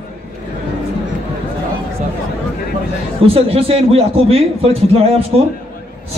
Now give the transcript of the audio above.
أستاذ حسين بويعقوبي فليتفضل معايا مشكور.